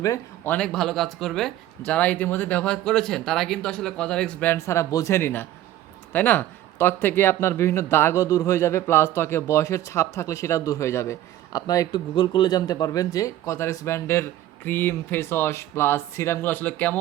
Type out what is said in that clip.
অনেক ভালো কাজ করবে। যারা ইতিমধ্যে ব্যবহার করেছেন তারা কিন্তু আসলে কসআরএক্স ব্র্যান্ড ছাড়া বোঝেনই না, তাই না? ত্বক থেকে আপনার বিভিন্ন দাগও দূর হয়ে যাবে, প্লাস ত্বকে বয়সের ছাপ থাকলে সেটা দূর হয়ে যাবে। আপনারা একটু গুগল করলে জানতে পারবেন যে কসআরএক্স ব্র্যান্ডের cream, face wash plus সিরামগুলো আসলে কেমন।